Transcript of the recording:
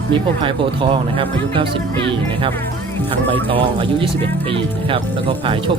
มีพ่อพายโพทองนะครับอายุ 90 ปีนะครับพังใบตองอายุ 21 ปีนะครับแล้วก็พายโชค